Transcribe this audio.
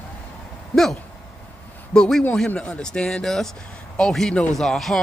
No. But we want him to understand us. Oh, he knows our heart.